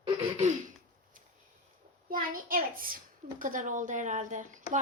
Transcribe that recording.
Yani evet, bu kadar oldu herhalde.